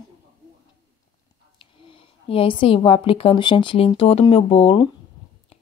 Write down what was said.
E é isso aí, vou aplicando o chantilly em todo o meu bolo.